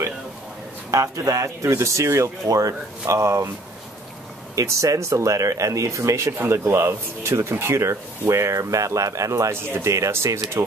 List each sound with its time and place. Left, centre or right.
0.9 s a man's voice: right
1.7 s speech: right
4.6 s speech: right
6.5 s speech: right
9.5 s speech: right